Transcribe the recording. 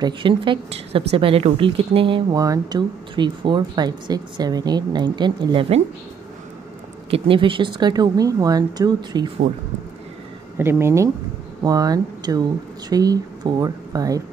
Subtraction fact. सबसे पहले total कितने हैं? 1 2 3 4 5 6 7 8 9 10 11। कितनी फिशेस कट हो गई? 1 2 3 4। रिमेनिंग 1 2 3 4 5।